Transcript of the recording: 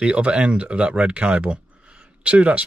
the other end of that red cable to that